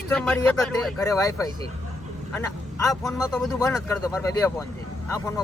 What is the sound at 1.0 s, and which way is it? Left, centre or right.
Speech, centre.